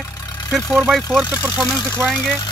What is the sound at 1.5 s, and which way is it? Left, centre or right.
Speech, left.